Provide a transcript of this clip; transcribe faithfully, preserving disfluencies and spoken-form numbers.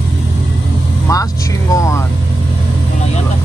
Más chingón. Con la llanta.